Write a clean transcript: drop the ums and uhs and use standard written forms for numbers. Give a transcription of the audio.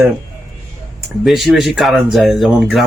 বেশি বেশি কারেন্ট যায়, যেমন গ্রাম।